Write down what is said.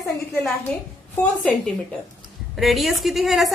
सांगितलेलं आहे? 4 centimetre. Radius किती घ्यायला?